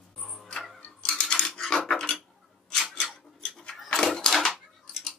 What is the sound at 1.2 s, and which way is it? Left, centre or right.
Cutlery, centre.